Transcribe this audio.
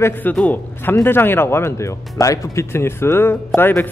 사이벡스도 3대장이라고 하면 돼요. 라이프 피트니스, 사이벡스.